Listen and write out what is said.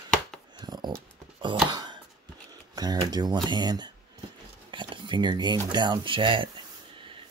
Oh. Kind of hard to do one hand. Got the finger game down, chat.